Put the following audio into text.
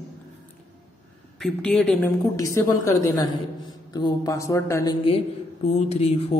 58 mm को disable कर देना है। तो पासवर्ड डालेंगे 234।